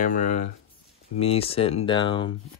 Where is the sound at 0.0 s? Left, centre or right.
Centre.